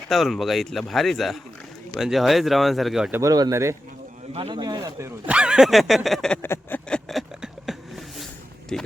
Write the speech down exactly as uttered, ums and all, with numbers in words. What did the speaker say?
वातावरण बघा इथलं भारीच आहे. म्हणजे हयच रावांसारखे वाटतं, बरोबर ना रे? ठीक.